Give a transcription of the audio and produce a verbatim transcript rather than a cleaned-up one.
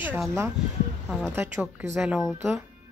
İnşallah. Hava da çok güzel oldu.